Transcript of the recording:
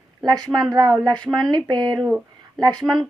లక్ష్మణ్ రావు లక్ష్మణ్ని పేరు. లక్ష్మణ్.